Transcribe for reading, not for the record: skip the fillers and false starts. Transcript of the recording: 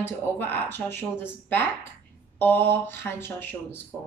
To overarch our shoulders back or hunch our shoulders forward.